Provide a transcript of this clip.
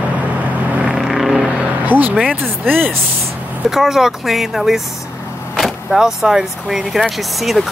Whose man's is this? The car's all clean, at least the outside is clean. You can actually see the